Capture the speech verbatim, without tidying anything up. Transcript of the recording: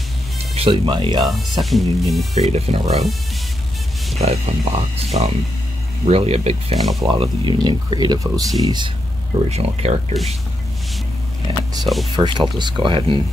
Actually, my uh, second Union Creative in a row that I've unboxed. I'm really a big fan of a lot of the Union Creative O Cs, original characters. And so first I'll just go ahead and